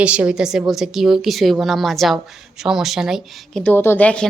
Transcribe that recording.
এসে হইতাছে, বলছে কি কিছু হইব না মা, যাও, সমস্যা নাই। কিন্তু ও তো দেখে।